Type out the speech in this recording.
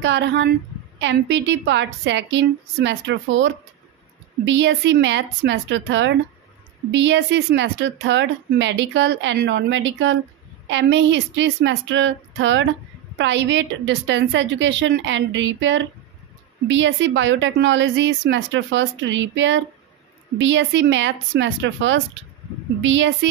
پرکار ہن: MPT part second semester fourth, BSc math semester third, BSc semester third medical and non medical, MA history semester third private distance education and repair, BSc biotechnology semester first repair, BSc math semester first, BSc.